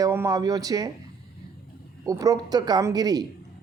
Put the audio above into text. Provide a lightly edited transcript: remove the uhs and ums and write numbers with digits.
લેવામાં આવ્યો છે. ઉપરોક્ત કામગીરી.